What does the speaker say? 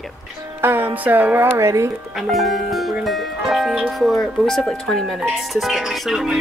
So we're all ready. I mean, we're gonna get coffee before, but we still have like 20 minutes to spare. So.